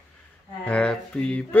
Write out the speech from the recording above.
Happy